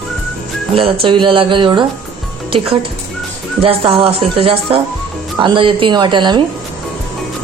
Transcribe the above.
आपल्याला चवीला लागेल एवढं तिखट, जास्त हवं असेल तर जास्त. अंदाजे 3 वाट्याला मी.